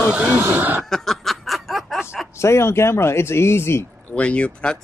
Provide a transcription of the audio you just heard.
It's easy. Say on camera, it's easy. When you practice.